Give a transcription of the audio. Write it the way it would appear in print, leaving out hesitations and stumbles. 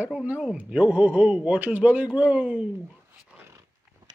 I don't know. Yo ho ho, watch his belly grow.